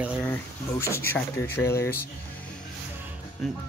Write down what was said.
Most tractor trailers.